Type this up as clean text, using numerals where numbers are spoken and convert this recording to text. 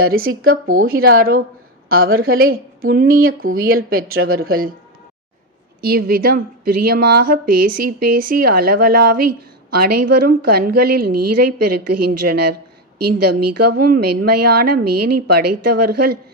தரிசிக்கப் போகிறாரோ அவர்களே புண்ணிய குவியல் பெற்றவர்கள். இவ்விதம் பிரியமாக பேசி பேசி அளவளாவி அனைவரும் கண்களில் நீரை பெருக்குகின்றனர். இந்த மிகவும் மென்மையான மேனி படைத்தவர்கள்.